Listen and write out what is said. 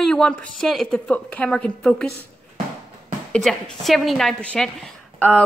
71% if the camera can focus. Exactly, 79%.